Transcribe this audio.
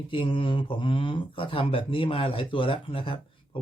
จริงๆผมก็ทำแบบนี้มาหลายตัวแล้วนะครับ